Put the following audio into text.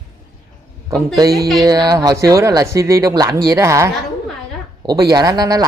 Công ty hồi xưa đó là Siri đông lạnh gì đó hả? Dạ đúng rồi đó. Ủa bây giờ nó.